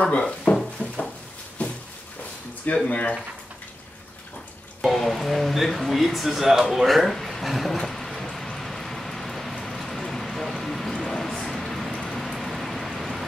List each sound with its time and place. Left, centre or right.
0.0 s speech: left
1.6 s a sound: left
2.9 s speech: left
4.8 s music: centre
10.9 s a sound: centre
11.4 s rain: centre